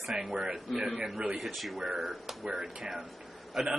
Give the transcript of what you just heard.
thing where it and really hits you where it can.